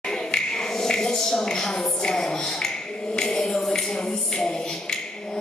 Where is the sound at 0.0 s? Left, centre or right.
Centre.